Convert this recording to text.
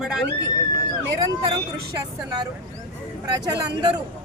ఇవ్వడానికి నిరంతరం కృషి చేస్తున్నారు. ప్రజలందరూ.